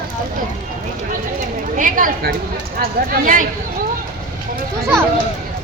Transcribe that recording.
શું?